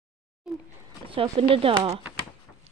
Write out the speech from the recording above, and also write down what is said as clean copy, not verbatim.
Let's open the door.